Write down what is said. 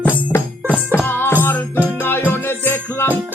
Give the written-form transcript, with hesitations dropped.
আর দুই নয়নে দেখলাম।